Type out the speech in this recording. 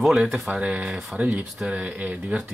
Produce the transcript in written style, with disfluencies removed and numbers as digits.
Volete fare gli hipster e divertirvi.